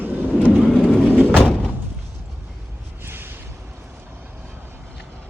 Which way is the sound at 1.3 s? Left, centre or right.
Centre.